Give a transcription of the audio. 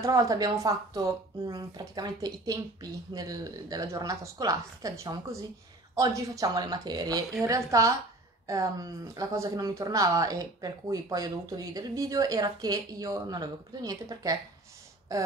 L'altra volta abbiamo fatto praticamente i tempi della giornata scolastica, diciamo così. Oggi facciamo le materie. In realtà la cosa che non mi tornava e per cui poi ho dovuto dividere il video era che io non avevo capito niente perché